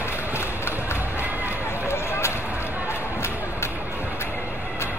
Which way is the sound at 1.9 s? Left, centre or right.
Left.